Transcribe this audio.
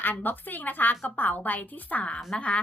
Unboxing นะคะ กระเป๋าใบที่ 3 นะคะ